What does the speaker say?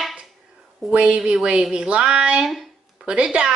Wavy, wavy line, put a dot.